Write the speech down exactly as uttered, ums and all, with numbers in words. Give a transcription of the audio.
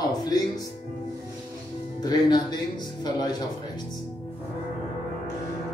Auf links, Dreh nach links, Vergleich auf rechts.